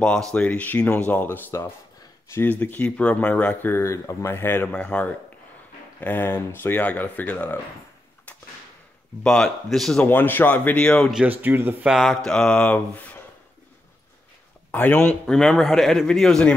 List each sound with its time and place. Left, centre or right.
0.0 s speech: centre
2.3 s speech: left
2.6 s speech: left
3.8 s speech: left
4.7 s mantra: centre
5.9 s speech: left
9.2 s mantra: centre
9.7 s a man's voice: centre
10.0 s speech: left
11.2 s speech: right
12.3 s mantra: centre
14.7 s speech: left
15.3 s a man's voice: centre